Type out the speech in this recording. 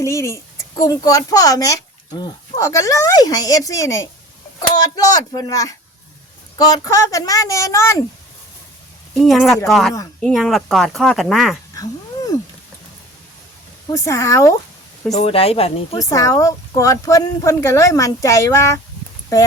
หลีนี่กลุ่มกอดพ่อแหม พ่อก็เลยให้ FC นี่กอดโลดเพิ่นว่า กอดข้อกันมาแน่นอน อีหยังละกอดอีหยังละกอดข้อกันมา เอ้าผู้สาว ตัวใดบัดนี้ ผู้สาวกอดเพิ่นเพิ่นก็เลยมั่นใจว่า